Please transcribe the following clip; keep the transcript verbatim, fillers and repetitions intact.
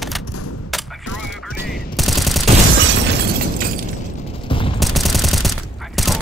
I'm throwing a grenade. I'm throwing.